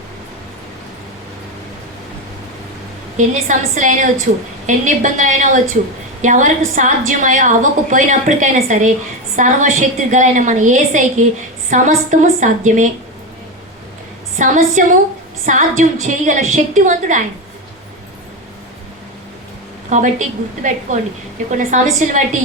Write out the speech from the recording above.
ఎన్ని సమస్యలైనా వచ్చు, ఎన్ని ఇబ్బందులైనా వచ్చు, ఎవరికి సాధ్యమై అవ్వకపోయినప్పటికైనా సరే సర్వశక్తి గలైన మన యేసయ్యకి సమస్తము సాధ్యమే. సమస్యము సాధ్యం చేయగల శక్తివంతుడు ఆయన. కాబట్టి గుర్తుపెట్టుకోండి, మీకున్న సమస్యలు బట్టి.